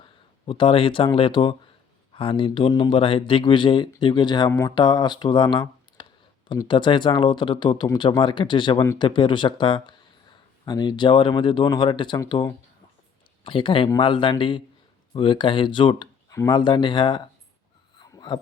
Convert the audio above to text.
उताराही चांगला येतो. आणि 2 नंबर आहे दिग्विजय. दिग्विजय हा मोठा असतो दाणा, पण त्याचाही चांगला उतार येतो. तुमच्या मार्केटच्या हिशोबाने ते पेरू शकता. आणि ज्वारीमध्ये 2 व्हरायटी सांगतो, एक आहे मालदांडी व एक आहे जूट. मालदांडी ह्या.